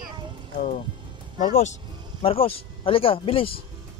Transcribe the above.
Oh. Marcos, Marcos, halika, bilis.